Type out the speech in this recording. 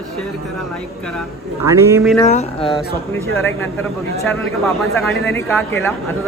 Share करा, like करा. आणि मी ना स्वप्नीशी जरा एक नंतर विचारणार की बाबांचा गाणी त्यांनी का केला आता.